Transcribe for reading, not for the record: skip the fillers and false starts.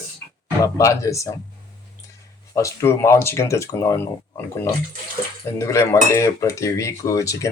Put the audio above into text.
అలా ప్లాన్ చేసాం. ఫస్ట్ మామూలు చికెన్ తెచ్చుకుందాం అనుకున్నాం. ఎందుకులే మళ్ళీ ప్రతి వీక్ చికెన్.